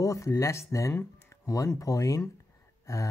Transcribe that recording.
Both less than 1.